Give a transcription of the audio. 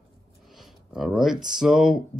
All right, so